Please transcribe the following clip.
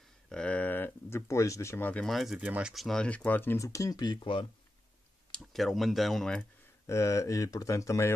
Depois, deixa-me lá ver mais, havia mais personagens, claro, tínhamos o Kingpin, claro, que era o mandão, não é? E portanto também.